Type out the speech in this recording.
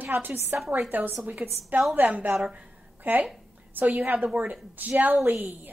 How to separate those so we could spell them better, okay? So you have the word jelly.